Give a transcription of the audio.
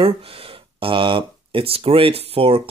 It's great for